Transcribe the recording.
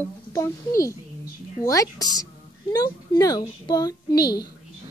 Bonnie. What? No, no, Bonnie.